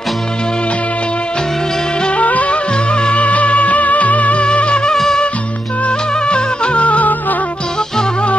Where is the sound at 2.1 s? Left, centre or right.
Left.